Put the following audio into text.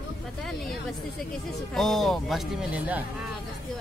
पता नहीं है, बस्ती से कैसे सुखा। ओ, बस्ती में ले लिया? हाँ, बस्ती।